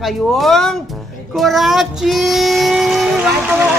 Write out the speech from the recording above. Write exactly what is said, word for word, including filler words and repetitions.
Kayong Kurachi!